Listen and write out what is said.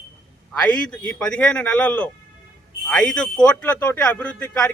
ఈ 15 నెలల్లో 5 కోట్లతోటి అభివృద్ధి.